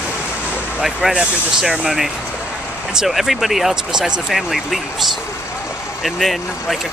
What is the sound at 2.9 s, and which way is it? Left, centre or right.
Speech, centre.